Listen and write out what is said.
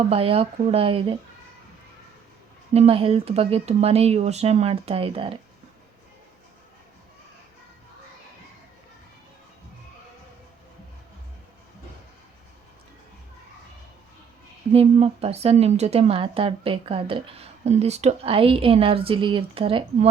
ಭಯ ಕೂಡ ಇದೆ. ನಿಮ್ಮ ಹೆಲ್ತ್ ಬಗ್ಗೆ ತುಂಬಾ ಯೋಚನೆ ಮಾಡ್ತಾ ಇದ್ದಾರೆ. ನಿಮ್ಮ ಪರ್ಸನ್ ನಿಮ್ಮ ಜೊತೆ ಮಾತಾಡಬೇಕಾದ್ರೆ ಒಂದಿಷ್ಟು ಹೈ ಎನರ್ಜಿಲಿ ಇರ್ತಾರೆ.